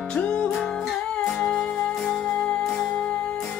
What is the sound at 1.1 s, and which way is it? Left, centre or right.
Music, centre.